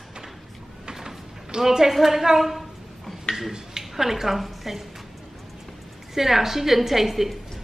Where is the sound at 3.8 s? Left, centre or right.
Centre.